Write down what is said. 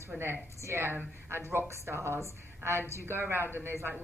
Antoinette and rock stars, and you go around and there's like